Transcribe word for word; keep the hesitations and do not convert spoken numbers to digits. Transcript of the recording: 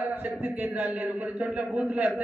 శక్తి కేంద్రాలు లేరు, కొన్ని చోట్ల బూత్లు.